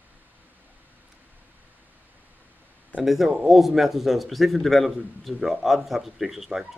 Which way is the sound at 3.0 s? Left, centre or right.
Centre.